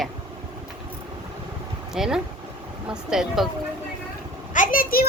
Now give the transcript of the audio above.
है ना, मस्त आहेत बघ. आणि ती.